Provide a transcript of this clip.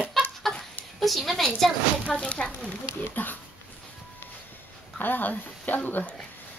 不行，妹妹，你这样子太靠近下面，你会跌倒。好了好了，不要录了。